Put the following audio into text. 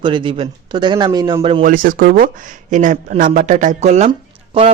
করে দিবেন। তো দেখেন আমি এই নম্বরে মোবাইল রিচার্জ করব, এই নাম্বারটা টাইপ করলাম। করার